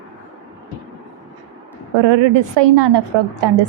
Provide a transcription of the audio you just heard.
ஒரு ஒரு டிசைனான ஃப்ராக் தான்.